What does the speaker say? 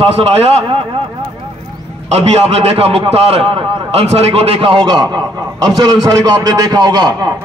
शासन आया। अभी आपने देखा मुख्तार अंसारी को देखा होगा, अफजल अंसारी को आपने देखा होगा।